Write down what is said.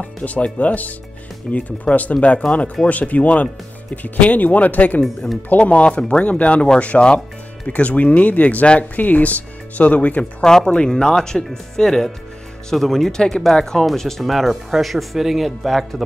Just like this, and you can press them back on. Of course, if you want to, if you can, you want to take and pull them off and bring them down to our shop, because we need the exact piece so that we can properly notch it and fit it, so that when you take it back home, it's just a matter of pressure fitting it back to the